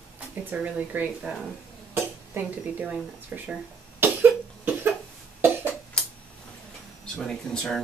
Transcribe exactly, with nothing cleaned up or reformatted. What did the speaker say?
It's a really great uh, thing to be doing, that's for sure. So any concern?